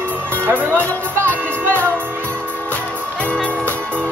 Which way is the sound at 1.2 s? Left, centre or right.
Right.